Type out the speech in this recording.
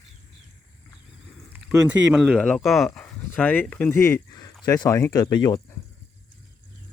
พื้นที่มันเหลือเราก็ใช้พื้นที่ใช้สอยให้เกิดประโยชน์